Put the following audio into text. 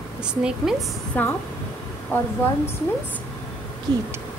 Snake means सांप और worms means कीट।